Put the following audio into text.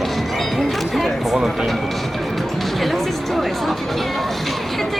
저거는 개인분. 갤럭시 스토어에서.